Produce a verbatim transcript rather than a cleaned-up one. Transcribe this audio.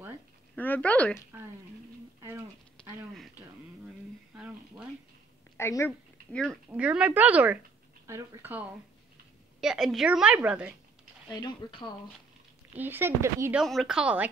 What? You're my brother. I I don't I don't um I don't what? And you're you're you're my brother. I don't recall. Yeah, and you're my brother. I don't recall. You said you don't recall. I